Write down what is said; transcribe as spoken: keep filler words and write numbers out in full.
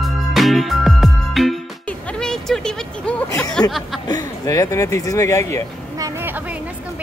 और मैं एक छोटी बच्ची हूँ। जरिया, तूने थीसिस में क्या किया? मैंने अवेयरनेस।